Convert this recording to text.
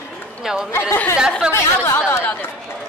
No, I'm gonna definitely gonna spell it. I'll do it.